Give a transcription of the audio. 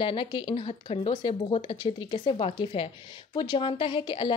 Alana के इन हथकंडों से बहुत अच्छे तरीके से वाकिफ़ है। वो जानता है कि।